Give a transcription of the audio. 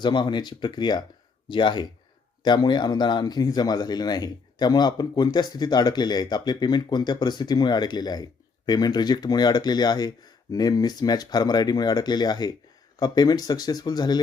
जमा होण्याची प्रक्रिया जी आहे त्यामुळे अनुदान आणखीनही जमा झालेले नाही. त्यामुळे आपण कोणत्या स्थितीत अडकलेले आहेत, आपले पेमेंट कोणत्या परिस्थितीमुळे अडकलेले आहे, पेमेंट रिजेक्टमुळे अडकलेले आहे, name mismatch farmer IDमुळे अडकलेले आहे का पेमेंट सक्सेसफुल झालेले.